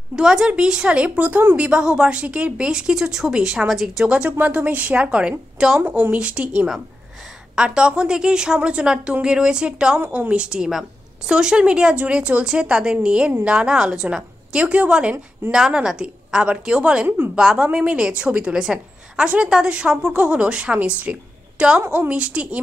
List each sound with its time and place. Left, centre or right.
0.1 s a woman's voice: centre
4.0 s a woman's voice: centre
5.8 s speech: right
6.1 s a woman's voice: centre
9.9 s a woman's voice: right